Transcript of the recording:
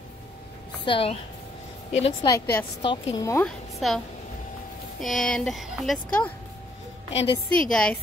So it looks like they're stocking more. So, and let's go and see, guys.